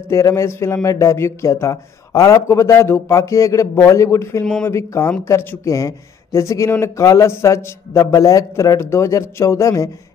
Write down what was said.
2013 में इस फिल्म में डेब्यू किया था। और आपको बता दूं, पाखी हेगड़े बॉलीवुड फिल्मों में भी काम कर चुके हैं, जैसे कि इन्होंने काला सच the black threat 2014 में।